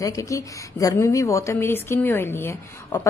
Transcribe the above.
क्योंकि गर्मी भी बहुत है, मेरी स्किन भी ऑयली है और।